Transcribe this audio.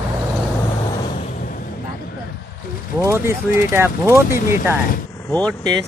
बहुत ही स्वीट है, बहुत ही मीठा है, बहुत टेस्ट।